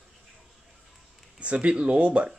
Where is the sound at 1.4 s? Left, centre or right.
Right.